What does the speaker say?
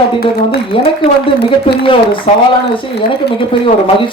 அப்படின்றது வந்து எனக்கு வந்து மிகப்பெரிய ஒரு சவாலான விஷயம், எனக்கு மிகப்பெரிய ஒரு மகிழ்ச்சி.